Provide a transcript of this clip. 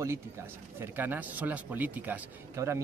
Políticas cercanas son las políticas que ahora mismo.